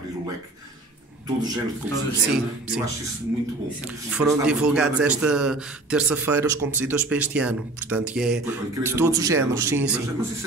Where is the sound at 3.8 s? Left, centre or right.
Centre.